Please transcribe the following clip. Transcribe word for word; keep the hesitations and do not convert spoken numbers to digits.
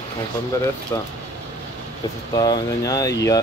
Como pueden ver esta, esta está dañada y ya.